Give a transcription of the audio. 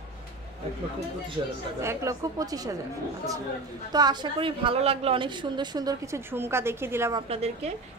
1,25,000 টাকা। 1,25,000। আচ্ছা, তো আশা করি ভালো লাগলো। অনেক সুন্দর সুন্দর কিছু ঝুমকা দেখিয়ে দিলাম আপনাদেরকে।